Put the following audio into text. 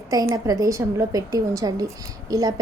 ఎత్తైన ప్రదేశంలో పెట్టి ఉంచండి. ఇలా.